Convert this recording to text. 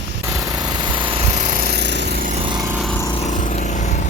(no speech)